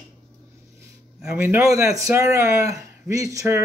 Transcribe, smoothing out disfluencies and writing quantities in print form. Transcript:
And we know that Sarah reached her